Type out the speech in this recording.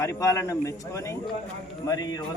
పరిపాలన మెచ్చుకొని మరి ఈరోజు.